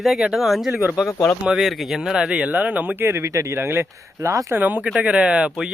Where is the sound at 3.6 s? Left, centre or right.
Right.